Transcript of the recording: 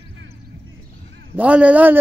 Dale, dale.